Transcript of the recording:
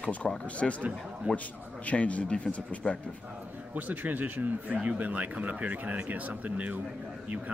Coach Crocker's system, which changes the defensive perspective. What's the transition for you been like coming up here to Connecticut? Something new. You